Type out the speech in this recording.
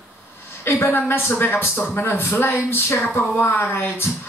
Ik ben een messenwerpster met een vlijmscherpe waarheid.